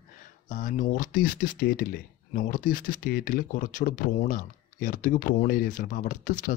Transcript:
North east സ്റ്റേറ്റില്ലേ, north east സ്റ്റേറ്റിൽ കുറച്ചുകൂടെ പ്രോണാണ്, earth prawn ഏരിയാസാണ്. അപ്പോൾ അവിടുത്തെ.